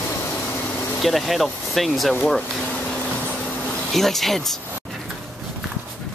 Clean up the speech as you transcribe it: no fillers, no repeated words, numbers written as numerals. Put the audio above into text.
Get ahead of things at work. He likes heads.